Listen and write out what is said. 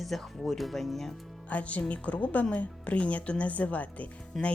Захворювання. Адже мікробами прийнято називати.